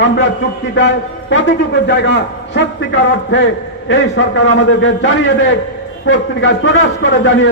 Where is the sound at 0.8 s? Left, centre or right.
Left.